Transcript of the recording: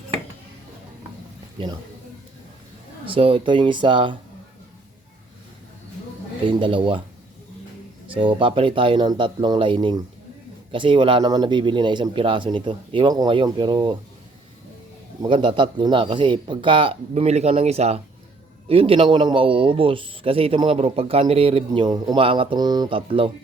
Yan o. So, ito yung isa. Ito yung dalawa. So, papalit tayo ng tatlong lining. Kasi wala naman nabibili na isang piraso nito. Iwan ko ngayon, pero maganda tatlo na. Kasi pagka bumili ka ng isa, yun din ang unang mauubos. Kasi ito mga bro, pagka nire-rib nyo, umaangat tong tatlo.